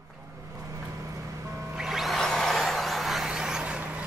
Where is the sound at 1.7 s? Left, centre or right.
Centre.